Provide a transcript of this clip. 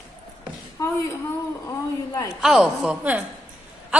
How you like. A ojo. A.